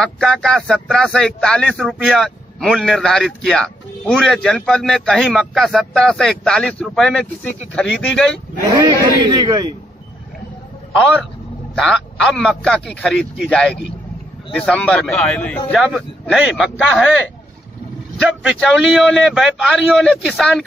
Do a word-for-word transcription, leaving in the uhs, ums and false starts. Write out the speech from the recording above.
मक्का का सत्रह सौ इकतालीस रुपया मूल्य निर्धारित किया। पूरे जनपद में कहीं मक्का सत्रह सौ इकतालीस रुपए में किसी की खरीदी गई? नहीं खरीदी गई। और अब मक्का की खरीद की जाएगी दिसंबर में, जब नहीं मक्का है, जब बिचौलियों ने, व्यापारियों ने किसान।